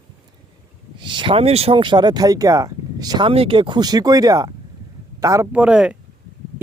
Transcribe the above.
স্বামীর সংসারে থাইকা স্বামীকে খুশি কইরা তারপরে।